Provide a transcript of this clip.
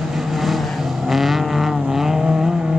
(no speech)